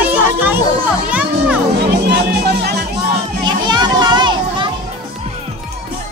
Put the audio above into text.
Iya, sekali dua, biarlah. Ya, biarlah.